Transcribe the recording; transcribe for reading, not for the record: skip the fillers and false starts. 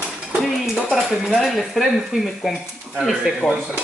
Sí, no, para terminar el estrés me fui y me hice compras.